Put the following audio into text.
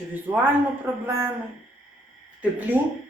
Візуально проблеми, в теплі.